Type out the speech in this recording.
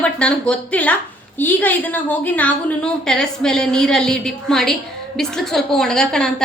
But ನನಗೆ ಗೊತ್ತಿಲ್ಲ. ಈಗ ಇದನ್ನು ಹೋಗಿ ನಾವು ಟೆರೆಸ್ ಮೇಲೆ ನೀರಲ್ಲಿ ಡಿಪ್ ಮಾಡಿ ಬಿಸಿಲಿಗೆ ಸ್ವಲ್ಪ ಒಣಗಾಕೋಣ ಅಂತ.